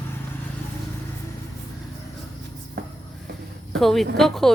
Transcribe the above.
โควิดก็โค